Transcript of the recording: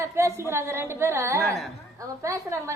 பேசிக்கிறாங்க ரெண்டு பேரும். என்னன்னு? அவங்க பேசுறாங்க.